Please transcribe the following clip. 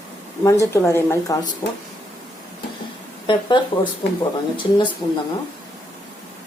மஞ்சத்தூள் அதே மாதிரி 1/4 spoon. Pepper 1 spoon போடுறாங்க, சின்ன ஸ்பூன் தாங்க.